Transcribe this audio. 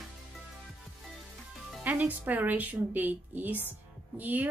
And expiration date is year